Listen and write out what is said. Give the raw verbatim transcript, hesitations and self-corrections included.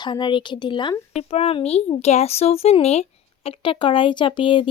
ছানা রেখে দিলাম। এরপর আমি গ্যাস ওভেনে একটা কড়াই চাপিয়ে।